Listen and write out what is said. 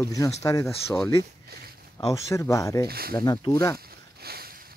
Bisogna stare da soli a osservare la natura.